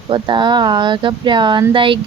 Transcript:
അപ്പോൾ ആകെ ഭ്രാന്തായി.